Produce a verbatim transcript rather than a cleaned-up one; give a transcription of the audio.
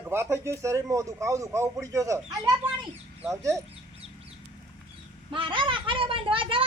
ઘવા થઈ ગયો શરીરમાં, દુખાવો દુખાવો પડી ગયો છે. આ લે પાણી. લાવજે. મારા રાખડીઓ બાંધવા જવા.